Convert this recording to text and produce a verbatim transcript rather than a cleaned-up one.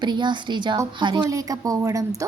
Priya, Sreeja, ఒప్పుకోలేకపోవడంతో.